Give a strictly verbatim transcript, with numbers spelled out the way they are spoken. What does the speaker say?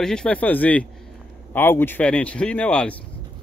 A gente vai fazer algo diferente ali, né, Alisson?